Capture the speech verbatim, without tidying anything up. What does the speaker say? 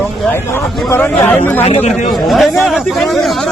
आपली परवानगी आहे, मी मान्य करतो. नाही, नाही, अधिकारी.